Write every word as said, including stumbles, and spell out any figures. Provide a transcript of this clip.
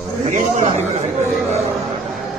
Hari Bol.